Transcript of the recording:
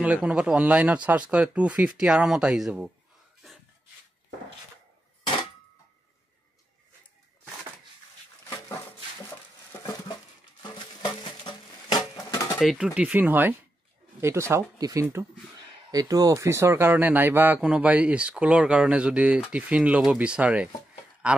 কোনোবাত অনলাইনত চাৰ্চ কৰে 250 আৰামত আহি যাব। এইটো টিফিন হয়, এইটো চাওক টিফিনটো। এইটো অফিচৰ কাৰণে নাইবা কোনোবাই স্কুলৰ কাৰণে যদি টিফিন ল'ব বিচাৰে।